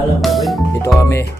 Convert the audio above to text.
Dito kami.